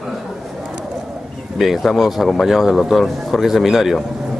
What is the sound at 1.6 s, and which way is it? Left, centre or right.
A man's voice, centre.